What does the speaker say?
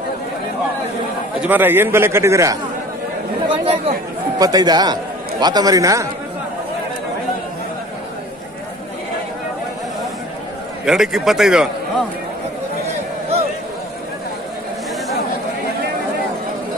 ಯಜಮಾನ್ರ, ಏನ್ ಬೆಲೆ ಕಟ್ಟಿದ್ದೀರಾ? 25? ವಾತ ಮರಿನಾ? ಎರಡಕ್ಕೆ 25.